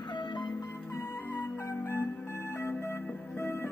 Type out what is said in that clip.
(no speech)